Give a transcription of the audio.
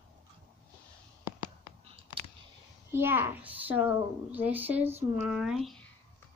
Yeah, so this is my